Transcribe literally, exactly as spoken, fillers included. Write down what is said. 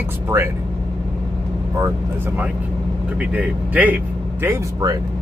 Mike's Bread. Or is it Mike? Could be Dave. Dave. Dave's Bread.